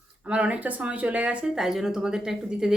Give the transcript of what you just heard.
আমার অনেকটা সময় চলে গেছে, তাই জন্য তোমাদেরটা একটু দিতে।